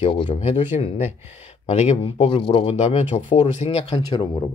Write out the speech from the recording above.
기억을 좀 해두시는데, 만약에 문법을 물어본다면 저 for를 생략한 채로 물어볼.